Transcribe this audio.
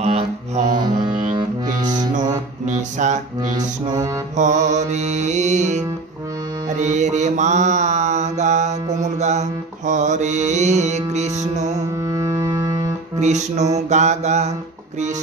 হরে কৃষ্ণ নিশা কৃষ্ণ হরে, রে রে মা গা কোমল গা, হরে কৃষ্ণ কৃষ্ণ গা গা।